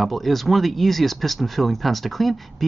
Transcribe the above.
Is one of the easiest piston filling pens to clean.